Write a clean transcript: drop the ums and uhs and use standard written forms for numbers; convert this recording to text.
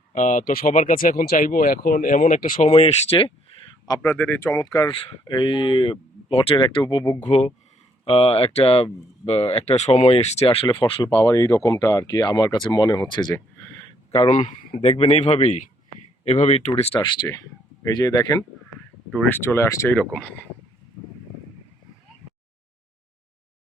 তো সবার কাছে এখন চাইবো, এখন এমন একটা সময় এসছে আপনাদের এই চমৎকার এই প্লটের একটা উপভোগ্য একটা একটা সময় এসছে আসলে ফসল পাওয়ার, এই রকমটা আর কি আমার কাছে মনে হচ্ছে যে, কারণ দেখবেন এইভাবেই টুরিস্ট আসছে। এই যে দেখেন টুরিস্ট চলে আসছে এইরকম।